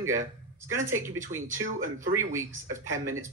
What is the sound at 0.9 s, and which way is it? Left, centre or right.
Speech, centre.